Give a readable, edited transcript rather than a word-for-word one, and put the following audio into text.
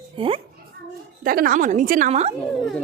হ্যাঁ, দেখো, নামো না, নিচে নামা।